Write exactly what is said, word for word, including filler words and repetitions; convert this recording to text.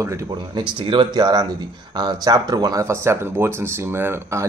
Probability போடுங்க. Next இருபத்தி ஆறாம் தேதி சாப்டர் ஒன், அதாவது first chapter boats and stream.